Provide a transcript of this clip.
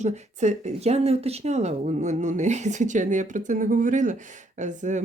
Це я не уточняла, ну, не, звичайно, я про це не говорила з.